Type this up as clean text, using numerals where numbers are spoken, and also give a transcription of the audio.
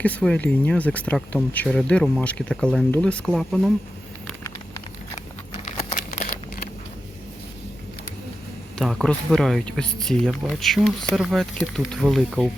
Своя лінія з екстрактом череди, ромашки та календули з клапаном. Так, розбирають ось ці, я бачу, серветки. Тут велика.